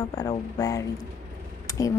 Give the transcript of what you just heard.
At a very even.